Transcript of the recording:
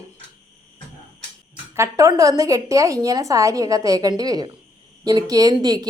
കട്ടോണ്ട് വന്ന് കെട്ടിയാൽ ഇങ്ങനെ സാരിയൊക്കെ തേക്കേണ്ടി വരും. ഇങ്ങനെ കേന്തി.